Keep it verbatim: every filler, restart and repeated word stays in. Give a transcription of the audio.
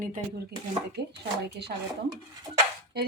নিতাইগড় kitchen থেকে সবাইকে স্বাগতম। এই।